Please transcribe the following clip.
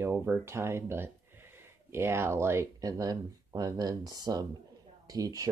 Over time, but yeah, like, and then some teacher.